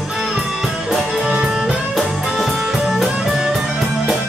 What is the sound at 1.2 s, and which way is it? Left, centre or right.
Music, right.